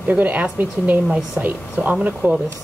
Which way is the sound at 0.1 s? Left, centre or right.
Right.